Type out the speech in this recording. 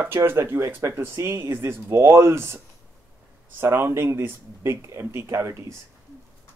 Structures that you expect to see is these walls surrounding these big empty cavities.